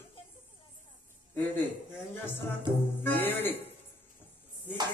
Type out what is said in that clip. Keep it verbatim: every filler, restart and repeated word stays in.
ఏంటి? ఏం చేస్తున్నారు? ఏమిటి? నీకు?